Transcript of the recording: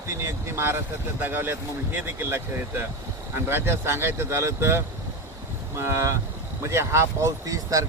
नियुक्ती महाराष्ट्रातल्या दगावल्यात म्हणून हे देखील लक्षात येतं. आणि राज्यात सांगायचं झालं तर म्हणजे हा पाऊस 30 तारखे.